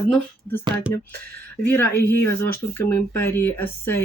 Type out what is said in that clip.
Ну, достатньо. Віра Егієва за лаштунками імперії, есей.